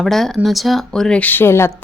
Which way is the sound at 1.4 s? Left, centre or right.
Left.